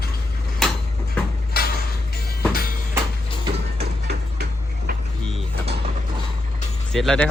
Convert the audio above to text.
พี่ครับ เสร็จแล้วเด้อ